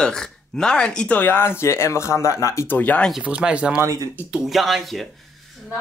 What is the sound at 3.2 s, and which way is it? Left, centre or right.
Speech, centre.